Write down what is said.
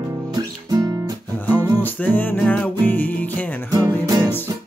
Almost there now, we can hardly miss.